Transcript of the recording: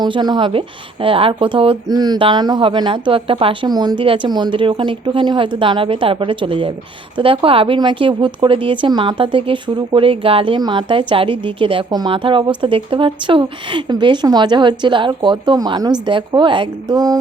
পৌঁছানো হবে, আর কোথাও দাঁড়ানো হবে না। তো একটা পাশে মন্দির আছে, মন্দিরের ওখানে একটুখানি হয়তো দাঁড়াবে, তারপরে চলে যাবে। তো দেখো আবির মাখিয়ে ভূত করে দিয়েছে, মাথা থেকে শুরু করে গালে, মাথায়, চারিদিকে। দেখো মাথার অবস্থা দেখতে পাচ্ছ, বেশ মজা হচ্ছিলো। আর কত মানুষ দেখো, একদম।